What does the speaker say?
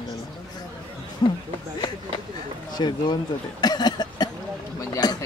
शेजवानचं ते. म्हणजे.